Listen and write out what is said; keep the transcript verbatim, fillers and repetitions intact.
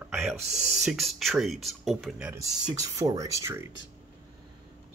I have six trades open. That is six Forex trades.